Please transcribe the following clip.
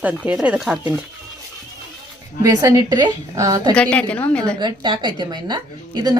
ಅಂತ ಹೇಳಿದ್ರೆ ಇದಕ್ಕೆ ಹಾಕ್ತೀನಿ ರೀ. ಬೇಸನ್ ಹಿಟ್ರಿ. ಗಟ್ಟಿ ಆಯ್ತೇನು ಮಮ್ಮಿ ಅದು? ಗಟ್ಟಿ ಹಾಕೈತೆ ಮೈನ ಇದನ್ನ.